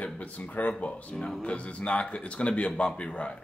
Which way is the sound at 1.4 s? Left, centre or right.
Left.